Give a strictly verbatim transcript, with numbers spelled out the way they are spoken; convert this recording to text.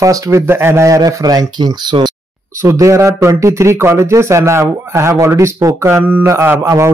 First with the N I R F ranking. So, so there are twenty-three colleges, and I, I have already spoken uh, about.